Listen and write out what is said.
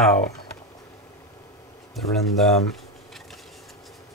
Now, the random.